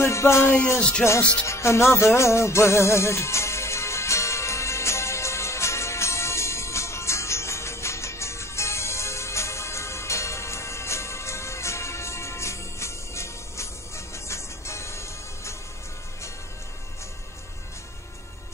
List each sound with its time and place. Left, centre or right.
0.0 s music: left
0.7 s music: centre
1.4 s music: left